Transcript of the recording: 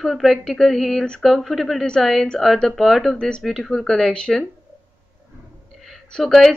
Practical heels, comfortable designs are the part of this beautiful collection. So guys,